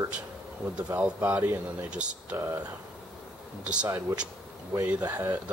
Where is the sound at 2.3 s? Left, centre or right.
Right.